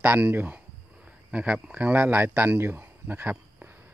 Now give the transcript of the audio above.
ตันอยู่ นะครับ ครั้งละหลายตันอยู่นะครับ